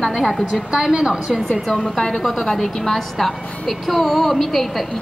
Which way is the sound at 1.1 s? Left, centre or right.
Centre.